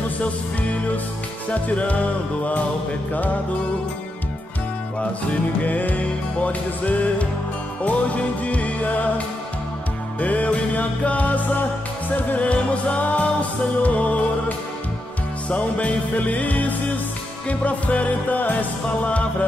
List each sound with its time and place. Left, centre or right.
1.5 s music: left
5.6 s music: left
10.2 s music: left
15.5 s music: left